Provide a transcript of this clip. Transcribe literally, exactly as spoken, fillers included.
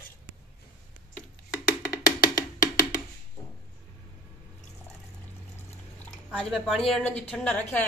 अज मैं पानी जेह्ड़ा जी ठंडा रखेआ।